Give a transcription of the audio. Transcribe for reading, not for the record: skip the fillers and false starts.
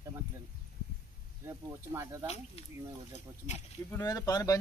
ఏమంటలేను. రేపు వచ్చి మాట్లాడదాము, మేము రేపు వచ్చి మాట్లాడదాం. ఇప్పుడు నువ్వేదో పని బంద్.